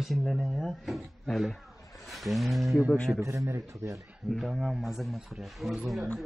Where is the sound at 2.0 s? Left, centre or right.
Centre.